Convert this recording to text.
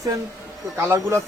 কালারগুলো।